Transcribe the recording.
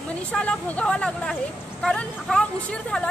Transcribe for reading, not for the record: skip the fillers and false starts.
मनीषाला भोगावा लागला आहे, कारण हा उशीर झाला.